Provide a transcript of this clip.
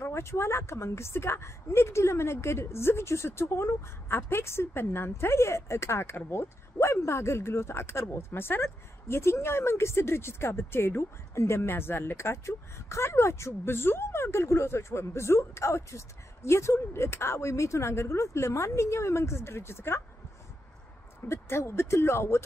ካቀረባችሁ በኋላ ከመንግስት ጋር ንግድ ለመነገድ ዝግጁ ስትሆኑ አፔክስ በእናንተ የእቃ አቅርቦት ወይም በአገልግሎት አቅርቦት መሰረት የትኛው የመንግስት ድርጅት ጋር ብትሄዱ እንደሚያዛልቃችሁ፣ ካሏችሁ ብዙ አገልግሎቶች ወይም ብዙ እቃዎች ውስጥ የቱን እቃ ወይም የቱን አገልግሎት ለማንኛውም የመንግስት ድርጅት ጋር ብትለዋወጡ።